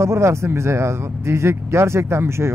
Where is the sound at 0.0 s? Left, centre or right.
Right.